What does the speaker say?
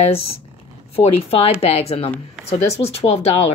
45 bags in them. So this was $12.